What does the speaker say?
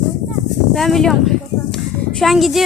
Ben biliyorum. Şu an gidiyorum.